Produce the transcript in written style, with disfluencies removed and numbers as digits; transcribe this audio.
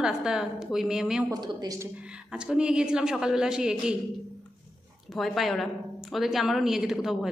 রাস্তা ওই মেয়ে মেয়েও করতে করতে এসছে। আজকেও নিয়ে গিয়েছিলাম সকালবেলা, সেই একই ভয় পায় ওরা, ওদেরকে আমারও নিয়ে যেতে কোথাও ভয়।